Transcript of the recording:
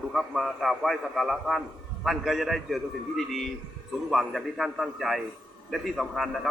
ดูครับมากราบไหว้สักการะท่าน ท่านก็จะได้เจอกับสิ่งที่ดีๆสมหวังอย่างที่ท่านตั้งใจ และที่สำคัญนะครับ